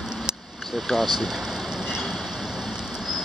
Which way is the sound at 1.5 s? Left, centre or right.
Centre.